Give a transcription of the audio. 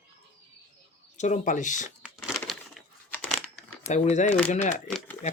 চরম পালিশ, তাই উড়ে যায়, ওই জন্য।